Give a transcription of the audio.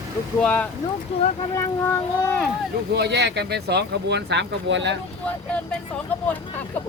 ลูกทัวร์ ลูกทัวร์กำลังงอแง ลูกทัวร์แยกกันเป็นสองขบวนสามขบวนแล้ว ลูกทัวร์เดินเป็นสองขบวนสามขบ